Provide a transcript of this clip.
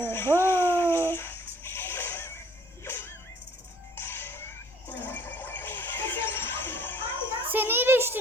Oho. Seni iyileştir.